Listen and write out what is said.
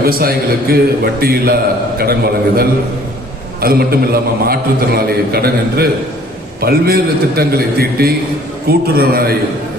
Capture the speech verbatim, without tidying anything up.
விவசாயிகளுக்கு வட்டியில்லா கடன் வழங்குதல், அது மட்டும் இல்லாமல் மாற்றுத்திறனாளி கடன் என்று பல்வேறு திட்டங்களை தீட்டி கூட்டுறவினை.